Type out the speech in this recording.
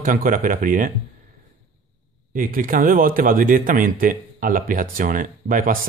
Ancora per aprire e cliccando due volte vado direttamente all'applicazione, bypassando.